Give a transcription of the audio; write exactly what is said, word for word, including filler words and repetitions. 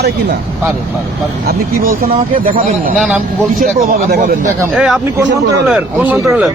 পারে কিনা? পারে, পারে, পারে। আপনি কি বলছেন আমাকে দেখাবেন না? না না, আমি বলছি দেখাবো, কিসের প্রভাবে দেখাবেন আমি বলছি না? দেখাবো। এই, আপনি কোন কিসের মন্ত্রণালয়ের? কোন মন্ত্রণালয়ের?